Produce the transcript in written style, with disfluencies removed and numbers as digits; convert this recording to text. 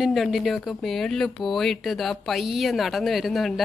രണ്ടിനും ഒക്കെ മേളിൽ പോയിട്ട് ഇതാ പയ്യെ നടന്നു വരുന്നുണ്ട്.